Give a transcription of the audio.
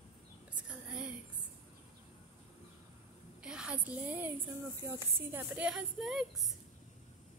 It's got legs. It has legs. I don't know if y'all can see that, but it has legs.